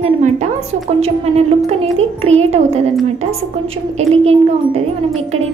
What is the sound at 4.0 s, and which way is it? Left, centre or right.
Speech, right.